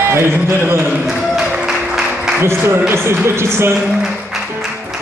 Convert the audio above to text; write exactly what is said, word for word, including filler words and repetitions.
Ladies and gentlemen, Mister and Missus Richardson.